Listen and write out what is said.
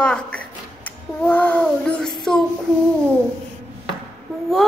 Whoa, they're so cool. Whoa.